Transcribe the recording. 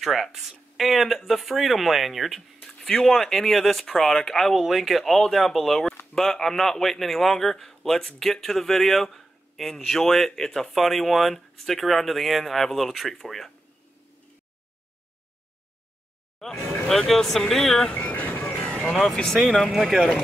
Straps and the Freedom Lanyard. If you want any of this product, I will link it all down below, but I'm not waiting any longer. Let's get to the video. Enjoy it. It's a funny one. Stick around to the end. I have a little treat for you. Oh, there goes some deer. I don't know if you've seen them. Look at them.